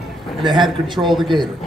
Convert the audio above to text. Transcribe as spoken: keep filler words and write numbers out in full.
And they had to control the gator.